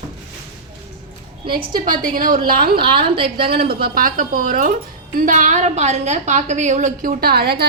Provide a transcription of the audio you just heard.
Next பார்த்தீங்கன்னா ஒரு long ஆரம் டைப் தாங்க நம்ம இப்போ பார்க்க போகிறோம். இந்த ஆரம் பாருங்க, பார்க்கவே எவ்வளோ க்யூட்டாக அழகாக.